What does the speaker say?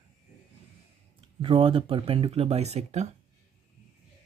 Draw the perpendicular bisector.